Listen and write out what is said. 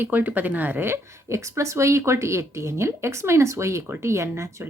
Equal to 16, x plus y equal to 8 எனில் x minus y equal to என்ன சொல்லி.